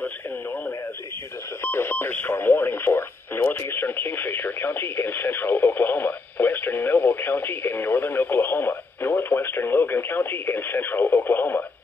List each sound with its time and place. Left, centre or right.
0.0 s radio: left